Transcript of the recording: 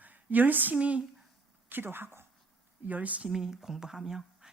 열심히 기도하고 열심히 공부하며.